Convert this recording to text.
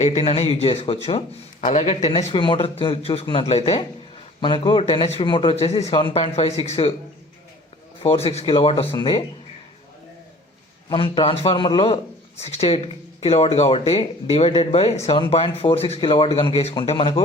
18 అని యూజ్ చేసుకోవచ్చు. అలాగే 10 HP motor చూసుకున్నట్లయితే మనకు 10 HP motor వచ్చేసి 7.5646 కిలోవాట్ వస్తుంది. మనం ట్రాన్స్ఫార్మర్లో 68 కిలోవాట్ కాబట్టి divided by 7.46 kilowatt కనుక వేసుకుంటే మనకు.